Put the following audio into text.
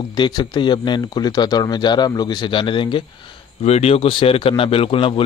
देख सकते हैं ये अपने अनुकूलित वातावरण में जा रहा है, हम लोग इसे जाने देंगे। वीडियो को शेयर करना बिल्कुल ना भूलें।